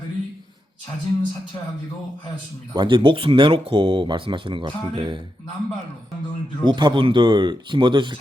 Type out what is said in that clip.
자진 사퇴하기도 하였습니다. 완전히 목숨 내놓고 말씀하시는 것 같은데 남발로 등을 비롯하여 우파분들 힘 얻으실.